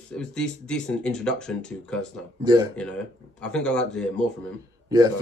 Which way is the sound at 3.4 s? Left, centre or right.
Centre.